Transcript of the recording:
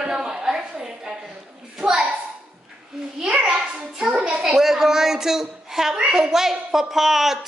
But you're actually telling us that We're going to have to wait for part